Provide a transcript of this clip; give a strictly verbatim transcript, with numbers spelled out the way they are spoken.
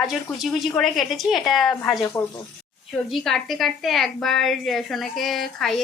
গাজর কুচি কুচি করে কেটেছি, এটা ভাজা করব। সবজি কাটতে কাটতে একবার সোনাকে খাইয়ে।